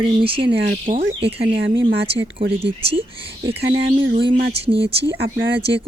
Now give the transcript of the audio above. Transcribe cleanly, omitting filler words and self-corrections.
মিশিয়ে নেওয়ার পর এখানে আমি মাছ অ্যাড করে দিচ্ছি। এখানে আমি রুই মাছ নিয়েছি, আপনারা যে